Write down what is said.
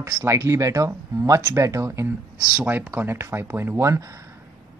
Slightly better, much better in Swipe Connect 5.1.